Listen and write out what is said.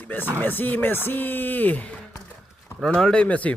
Messi Messi Messi, Ronaldo Messi.